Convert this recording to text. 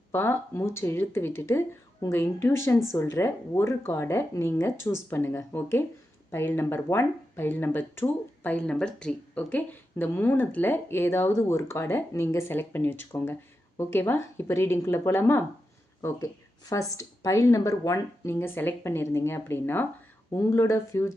மூச்சை இழுத்து விட்டுட்டு உங்கள் இன்ட்யூஷன் சொல்கிற ஒரு கார்டை நீங்கள் சூஸ் பண்ணுங்கள். Okay, pile number 1, pile number 2, pile number 3. Okay, இந்த மூணுத்தில் ஏதாவது ஒரு கார்டை நீங்கள் செலக்ட் பண்ணி வச்சுக்கோங்க. ஓகேவா? இப்போ ரீடிங்குள்ளே போகலாமா? Okay, first pile number 1 நீங்கள் செலக்ட் பண்ணியிருந்தீங்க அப்படின்னா உங்களோட